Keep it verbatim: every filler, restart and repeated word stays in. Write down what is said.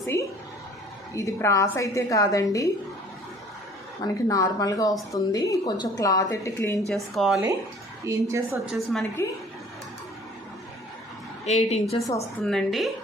ఇది బ్రాస్ అయితే కాదండి, మనకి నార్మల్గా వస్తుంది. కొంచెం క్లాత్ ఎట్టి క్లీన్ చేసుకోవాలి. ఇంచెస్ వచ్చేసి మనకి ఎయిట్ ఇంచెస్ వస్తుందండి.